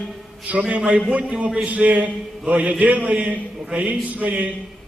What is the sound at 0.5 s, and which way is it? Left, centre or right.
A man's voice, right.